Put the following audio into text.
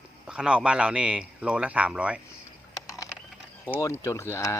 ข้างนอกบ้านเรานี่โลละ 300 คนจนคืออา